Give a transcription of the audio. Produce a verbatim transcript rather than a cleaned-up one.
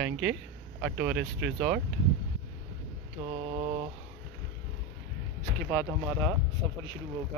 जाएंगे a tourist resort. तो इसके बाद हमारा सफ़र शुरू होगा।